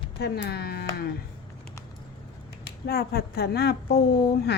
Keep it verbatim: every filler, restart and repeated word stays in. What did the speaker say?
ฒนา ลาวพัฒนาปูให